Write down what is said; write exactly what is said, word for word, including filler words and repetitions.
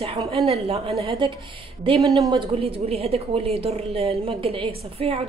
تاعهم. أنا لا، أنا هذاك دائما لما تقول لي تقول لي هذاك هو اللي يضر الماء، قلعيه صفيه. عاود.